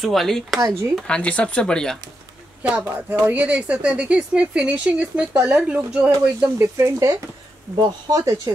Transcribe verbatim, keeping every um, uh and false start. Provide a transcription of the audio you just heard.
वाली। हाँ जी हाँ जी, सबसे बढ़िया। क्या बात है। और ये देख सकते हैं, देखिए इसमें फिनिशिंग, इसमें कलर लुक जो है वो एकदम डिफरेंट है, बहुत अच्छे।